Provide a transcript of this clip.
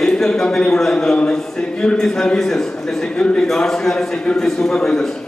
Airtel company కూడా ఇందులో ఉన్నాయి. సెక్యూరిటీ సర్వీసెస్ అంటే సెక్యూరిటీ గార్డ్స్ కానీ సెక్యూరిటీ సూపర్వైజర్స్.